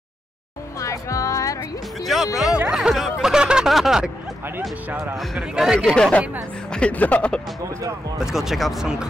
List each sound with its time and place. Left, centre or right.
0.7 s music: left
2.3 s a sound: centre
5.1 s a man's voice: centre
5.9 s speech: centre
8.2 s a man's voice: centre